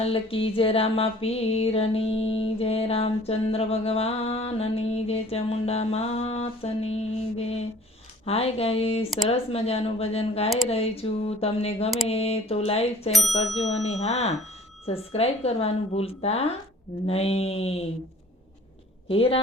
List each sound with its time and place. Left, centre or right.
0.0 s music: left
13.1 s speech: centre
14.0 s music: left
19.0 s speech: left